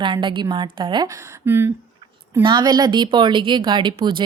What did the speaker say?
ಗ್ರ್ಯಾಂಡಾಗಿ ಮಾಡ್ತಾರೆ. ನಾವೆಲ್ಲ ದೀಪಾವಳಿಗೆ ಗಾಡಿ ಪೂಜೆ.